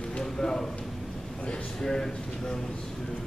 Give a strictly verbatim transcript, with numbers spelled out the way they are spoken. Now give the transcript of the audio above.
What about the experience for those who